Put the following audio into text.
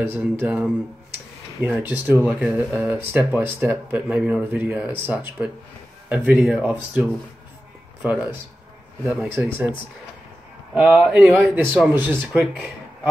And you know, just do like a step-by-step, but maybe not a video as such, but a video of still photos, if that makes any sense. Anyway, this one was just a quick